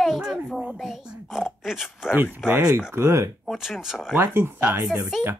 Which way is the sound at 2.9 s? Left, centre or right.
Right.